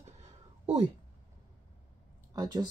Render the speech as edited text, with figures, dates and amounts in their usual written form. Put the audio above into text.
Uy, I just